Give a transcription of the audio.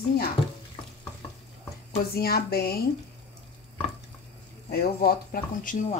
Cozinhar. Cozinhar bem. Aí eu volto pra continuar.